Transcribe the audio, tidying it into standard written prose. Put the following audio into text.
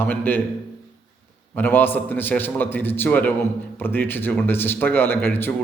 രാമന്റെ വനവാസത്തിന് ശേഷമുള്ള തിരിച്ചുവരവും പ്രതീക്ഷിച്ചുകൊണ്ട് ശിഷ്ടകാലം കഴിച്ചു.